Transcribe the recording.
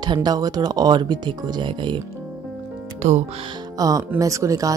ठंडा होगा थोड़ा और भी थिक हो जाएगा ये। तो मैं इसको निकाल।